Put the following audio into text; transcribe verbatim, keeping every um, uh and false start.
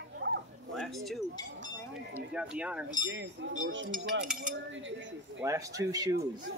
Last two. You've got the honor. Game. Four shoes left. Last two shoes.